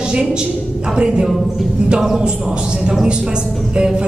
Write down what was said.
Gente aprendeu, então, com os nossos. Então, isso faz.